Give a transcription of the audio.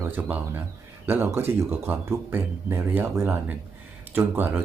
เราจะเบานะ แล้วเราก็จะอยู่กับความทุกข์เป็นในระยะเวลาหนึ่ง จนกว่าเรา